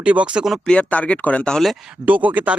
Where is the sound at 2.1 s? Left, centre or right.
Right.